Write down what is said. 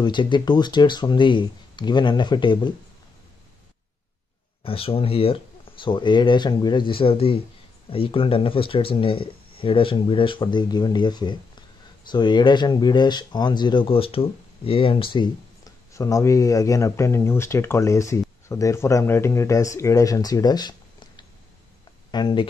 We check the two states from the given NFA table as shown here. So A dash and B dash, these are the equivalent NFA states in A dash and B dash for the given DFA. So A dash and B dash on 0 goes to A and C. So now we again obtain a new state called AC. So therefore I am writing it as A dash and C dash, and you